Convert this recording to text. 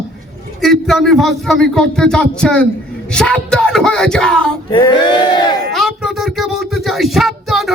ইসলামী ফাজলামি করতে চাচ্ছেন, সাবধান হয়ে যান। আপনাদেরকে বলতে চাই, সাবধান।